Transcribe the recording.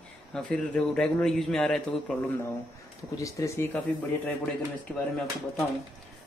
फिर regular use में आ रहा है तो कोई प्रॉब्लम ना हो। तो कुछ इस तरह से ये काफ़ी बढ़िया ट्राइपॉड है। अगर मैं इसके बारे में आपको बताऊँ।